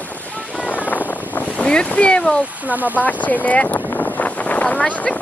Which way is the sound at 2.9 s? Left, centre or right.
Left.